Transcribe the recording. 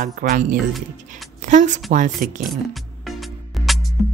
Background music. Thanks once again.